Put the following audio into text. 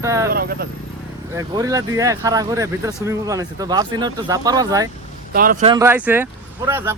Gorilla দিয়ে খাড়া করে ভিতরে সুইমিং পুল বানাইছে। তো ভাবছি না একটু জাপার যায়, তো আমার ফ্রেন্ডরা আইছে। পুরা।